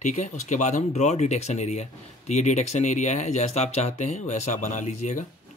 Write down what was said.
ठीक है, उसके बाद हम draw detection area, तो ये डिटेक्शन एरिया है, जैसा आप चाहते हैं वैसा बना लीजिएगा।